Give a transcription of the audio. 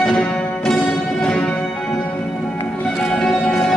(no speech)